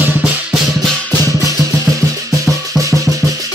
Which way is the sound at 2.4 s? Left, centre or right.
Right.